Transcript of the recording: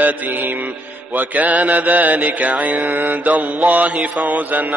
وكان ذلك عند الله فوزا.